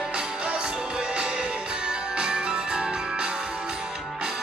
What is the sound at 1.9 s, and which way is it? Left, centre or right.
Music, right.